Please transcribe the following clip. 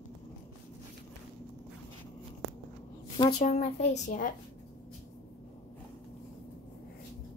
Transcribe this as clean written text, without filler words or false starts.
Not showing my face yet.